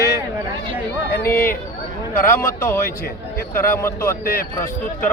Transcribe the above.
એની કરામતો હોય છે, એ કરામતો અત્યારે પ્રસ્તુત.